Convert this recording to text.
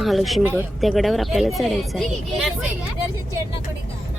महालक्ष्मी गड, त्या गडावर आपल्याला चढायचं आहे.